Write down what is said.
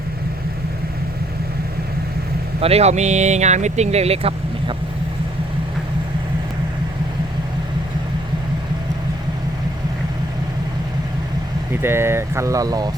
ตอนนี้เขามีงาน meeting เล็กๆครับนี่ครับ มีแต่คันหล่อๆ